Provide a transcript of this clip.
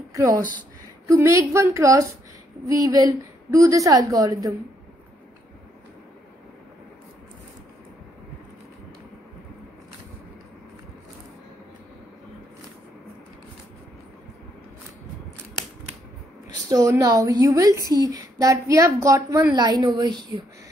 Cross. To make one cross, we will do this algorithm. So now you will see that we have got one line over here.